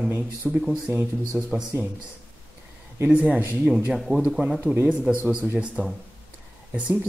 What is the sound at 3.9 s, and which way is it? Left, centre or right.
Speech, centre.